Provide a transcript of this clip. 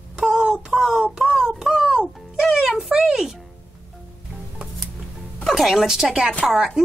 Pull, pull, pull, pull. Yay, I'm free. Okay, and let's check out our